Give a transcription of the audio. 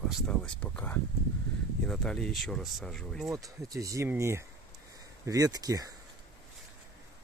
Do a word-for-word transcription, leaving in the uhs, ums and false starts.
Осталось пока. И Наталья еще рассаживает. Ну вот эти зимние ветки.